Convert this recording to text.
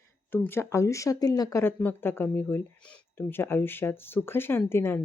तुमच्या आयुष्यातील नकारात्मकता कमी होईल, तुमच्या आयुष्यात सुखशांती नांदेल.